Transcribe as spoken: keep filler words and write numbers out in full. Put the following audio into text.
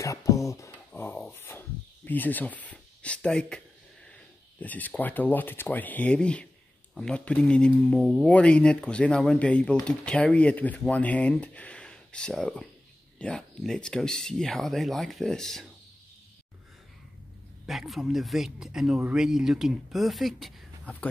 Couple of pieces of steak. This is quite a lot, it's quite heavy. I'm not putting any more water in it because then I won't be able to carry it with one hand. So yeah, let's go see how they like this. Back from the vet and already looking perfect. I've got